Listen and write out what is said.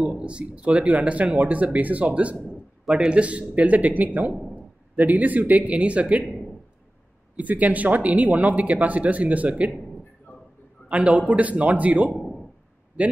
To see, so that you understand what is the basis of this, but I'll just tell the technique now. The deal is, you take any circuit, if you can short any one of the capacitors in the circuit and the output is not zero, then